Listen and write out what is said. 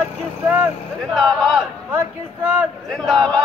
Pakistan जिंदाबाद, पाकिस्तान जिंदाबाद।